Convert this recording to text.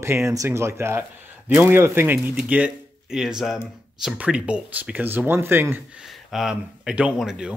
Pans, things like that. The only other thing I need to get is some pretty bolts, because the one thing I don't want to do.